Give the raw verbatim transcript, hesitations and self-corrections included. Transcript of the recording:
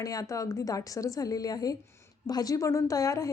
आणि आता अगदी दाटसर झालेली आहे. भाजी बनून तयार आहे.